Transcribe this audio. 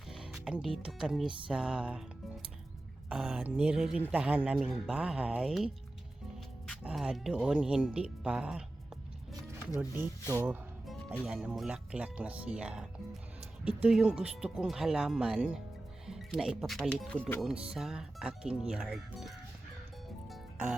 Andito kami sa nirerintahan naming bahay. Doon hindi pa. Pero dito, ayan, namulaklak na siya. Ito yung gusto kong halaman na ipapalit ko doon sa aking yard.